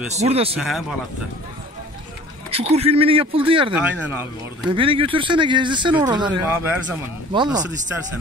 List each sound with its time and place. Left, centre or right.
0.1 s speech: centre
0.6 s speech: centre
2.5 s speech: centre
3.7 s speech: centre